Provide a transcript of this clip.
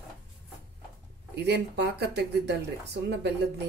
ಇದೇನು ಪಾಕ ತೆಗ್ದಿದ್ದಲ್ರಿ, ಸುಮ್ಮನೆ ಬೆಲ್ಲದ.